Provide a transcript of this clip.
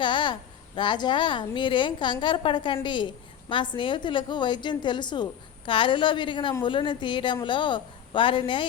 రాజా, మీరేం కంగారు పడకండి. మా స్నేహితులకు వైద్యం తెలుసు. కాలిలో విరిగిన ముల్లుని తీయడంలో వారిని.